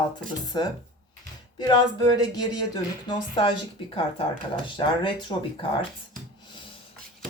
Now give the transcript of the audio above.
Altılısı. Biraz böyle geriye dönük, nostaljik bir kart arkadaşlar. Retro bir kart.